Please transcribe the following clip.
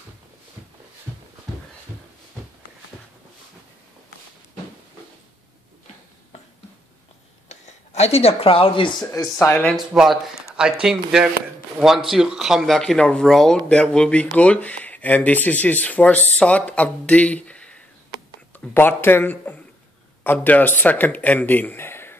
I think the crowd is silent, but I think that once you come back in a row, that will be good. And this is his first shot of the button of the second ending.